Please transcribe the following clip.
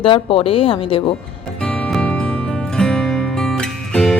দেওয়ার পরে আমি দেবো।